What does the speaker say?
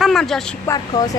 A mangiarci qualcosa.